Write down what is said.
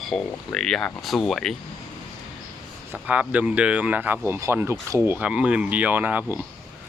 โหเลยอย่างสวย สภาพเดิมๆนะครับผมผ่อนถูกๆครับ10,000นะครับผม